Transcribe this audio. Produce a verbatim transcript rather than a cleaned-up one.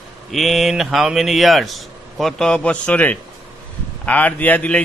In how many years, কত বৎসরে। আর দিয়া দিলে।